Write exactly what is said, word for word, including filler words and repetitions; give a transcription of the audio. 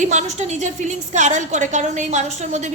এই মানুষটা নিজের ফিলিংসকে আড়াল করে, কারণ এই মানুষটার মধ্যে।